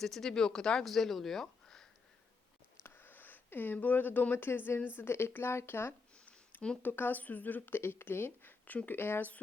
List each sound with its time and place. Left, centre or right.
0.0 s speech: centre
2.8 s speech: left
4.9 s speech: left
6.2 s a sound: left
6.8 s speech: left